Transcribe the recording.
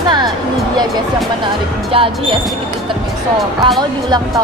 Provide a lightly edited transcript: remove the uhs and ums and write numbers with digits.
Nah, ini dia guys yang menarik. Jadi ya sedikit intermezzo. Kalau di ulang tahun